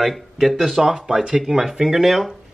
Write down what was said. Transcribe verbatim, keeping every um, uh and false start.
I get this off by taking my fingernail.